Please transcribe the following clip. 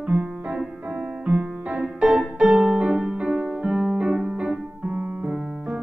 (no speech)